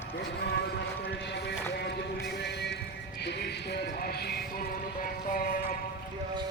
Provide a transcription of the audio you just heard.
প্রধান বক্তা হিসাবে ওয়াজ করিবেন সুমিষ্ট ভাষী তরুণ বক্তা।